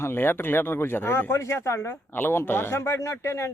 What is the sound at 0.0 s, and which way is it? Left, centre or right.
Speech, left.